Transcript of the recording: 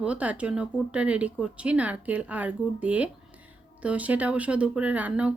তার জন্য পুরটা রেডি করছি নারকেল আর গুড় দিয়ে। তো সেটা অবশ্য দুপুরে রান্নাও।